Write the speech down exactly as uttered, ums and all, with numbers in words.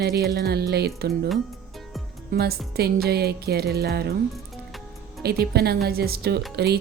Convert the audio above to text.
ಎಲ್ಲ ನಲ್ಲ ಇತ್ತುಂಡು. ಮಸ್ತ್ ಎಂಜಾಯ್ ಆಯ್ಕಿಯಾರ ಎಲ್ಲಾರು. ಇದಿಪ್ಪ ನಂಗೆ ಜಸ್ಟ್. ರೀಚ್.